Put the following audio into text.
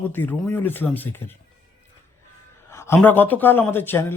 রমিউল ইসলাম শেখের। আমরা গতকাল আমাদের চ্যানেলে।